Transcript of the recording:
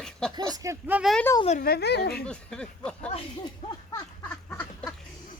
Kışkırtma böyle olur bebeğim. Burnumda sümük var.